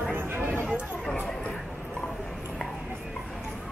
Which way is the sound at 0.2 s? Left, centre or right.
Right.